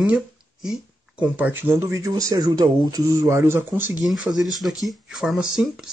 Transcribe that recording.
E compartilhando o vídeo você ajuda outros usuários a conseguirem fazer isso daqui de forma simples.